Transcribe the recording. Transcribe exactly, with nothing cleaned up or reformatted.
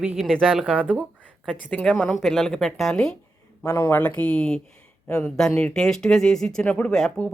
ఇవి నిజాలు కాదు. ఖచ్చితంగా మనం పిల్లలకి పెట్టాలి. మనం వాళ్ళకి దాన్ని టేస్ట్గా చేసి ఇచ్చినప్పుడు వేప.